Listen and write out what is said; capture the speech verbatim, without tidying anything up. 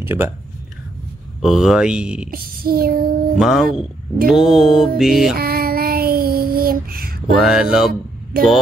Coba. Ghai maghdubi alaihim walad.